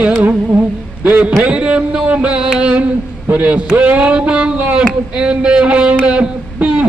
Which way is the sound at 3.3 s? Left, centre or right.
Centre.